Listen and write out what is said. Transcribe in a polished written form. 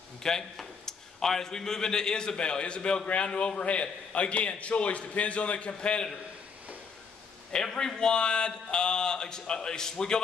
Okay? All right, as we move into Isabel, Isabel ground to overhead. Again, choice depends on the competitor. Every wide, we go